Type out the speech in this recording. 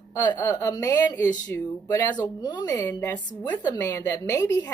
a man issue, but as a woman that's with a man that maybe